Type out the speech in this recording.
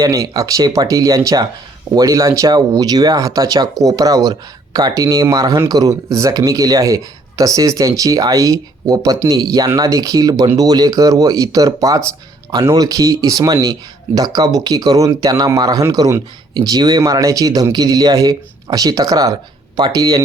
याने अक्षय पाटील यांच्या वडिलांच्या उजव्या हाताच्या कोपरावर काठीने मारहाण करून जखमी केले आहे. तसेच त्यांची आई व पत्नी यांना देखील बंडू ओलेकर व इतर 5 अनोळखी इसमांनी धक्काबुक्की करून त्यांना मारहाण करून जीवे मारण्याची धमकी दिली आहे, अशी तक्रार पाटील यांनी.